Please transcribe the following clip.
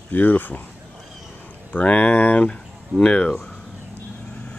Beautiful. Brand new.